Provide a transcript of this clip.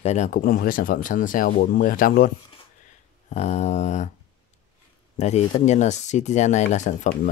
Đây là cũng là một cái sản phẩm săn sale 40% luôn. Đây thì tất nhiên là Citizen này là sản phẩm.